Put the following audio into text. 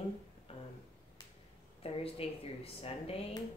Thursday through Sunday.